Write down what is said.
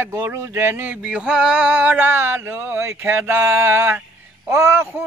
গৰুজনী বিহৰালৈ খেদা। অ।